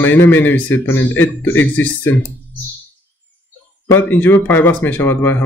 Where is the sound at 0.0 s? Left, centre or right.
Left.